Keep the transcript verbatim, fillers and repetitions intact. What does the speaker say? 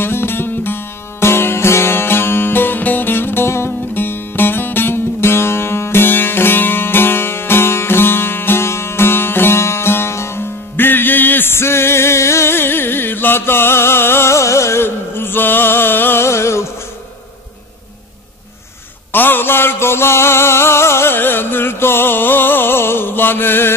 Bir yiğit sıladan uzak, ağlar dolanır dolanır.